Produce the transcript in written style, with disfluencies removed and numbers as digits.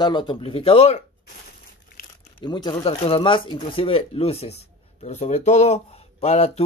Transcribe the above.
A tu amplificador y muchas otras cosas más, inclusive luces, pero sobre todo para tu